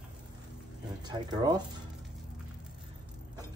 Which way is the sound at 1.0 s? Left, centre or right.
Centre.